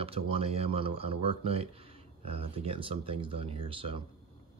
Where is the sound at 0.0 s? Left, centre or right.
Centre.